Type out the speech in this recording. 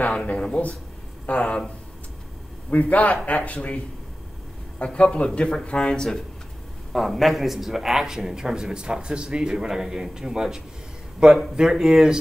Found in animals. We've got actually a couple of different kinds of mechanisms of action in terms of its toxicity. We're not going to get into too much, but there is